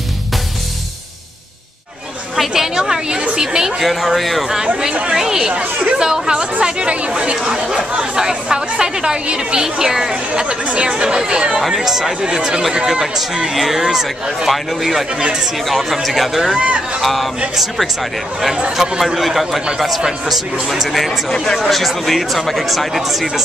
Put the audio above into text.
Hi Daniel, how are you this evening? Good, how are you? I'm doing great. So how excited are you to be, how excited are you to be here at the premiere of the movie? I'm excited. It's been like a good 2 years. Finally, we get to see it all come together. Super excited. And a couple of my my best friend Kristen Ruland's in it, so she's the lead, so I'm like excited to see this.